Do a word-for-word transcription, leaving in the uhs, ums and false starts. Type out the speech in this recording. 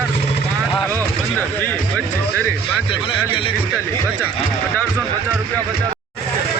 પાંચ, દસ, પંદર, વીસ, પચીસ, ત્રીસ, પાંત્રીસ, ચાલીસ, પિસ્તાલીસ, પચાસ, અઢારસો ને પચાસ રૂપિયા, પચાસ.